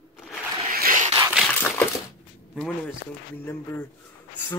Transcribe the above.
The winner is going to be number